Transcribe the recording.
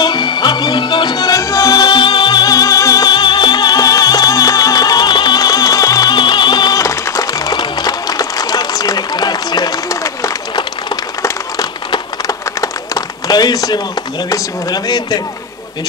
A tutto scordà. Grazie, grazie. Bravissimo, bravissimo veramente.